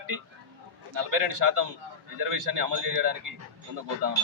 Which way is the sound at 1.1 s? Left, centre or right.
Right.